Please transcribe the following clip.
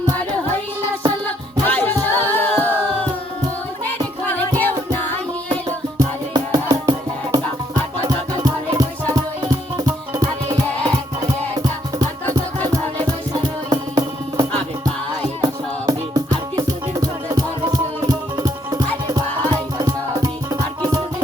আমার হইল 16, মনের ঘরে কেউ নাই এলো। আরে একা একা আর কতকাল ঘরে বসা রই, আরে একা একা আর কতকাল ঘরে বসা রই। আরে পাইবা সবই আর কিছুদিন ধরে ধরো সই, আরে পাইবা সবই আর কিছুদিন।